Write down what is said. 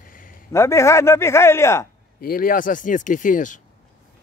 Набегай, набегай, Илья! Илья Сосницкий, финиш.